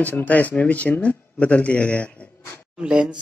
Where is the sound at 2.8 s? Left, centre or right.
Centre.